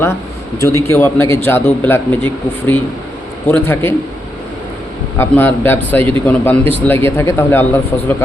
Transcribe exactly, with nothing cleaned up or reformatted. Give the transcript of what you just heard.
যদি কেউ আপনাকে জাদু, ব্ল্যাক ম্যাজিক, কুফরি করে থাকে, আপনার ব্যবসায় যদি কোনো বান্দিশ লাগিয়ে থাকে, তাহলে আল্লাহর ফজল।